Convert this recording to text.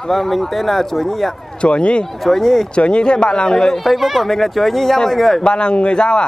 Vâng, mình tên là Chuối Nhi ạ. Chuối Nhi. Chuối Nhi. Chuối Nhi, thế bạn là người Facebook của mình là Chuối Nhi nhá mọi người. Bạn là người Dao à?